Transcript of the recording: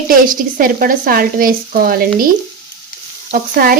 టేస్ట్కి సరిపడా సాల్ట్ వేసుకోవాలండి. ఒకసారి.